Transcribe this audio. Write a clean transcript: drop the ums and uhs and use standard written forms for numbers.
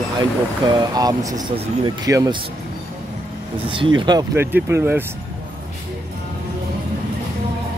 Eindruck, abends ist das wie eine Kirmes. Das ist wie auf der Dippelmess.